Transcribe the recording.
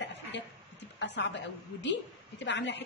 في إيدك بتبقى صعبة قوي، ودي بتبقى عامله.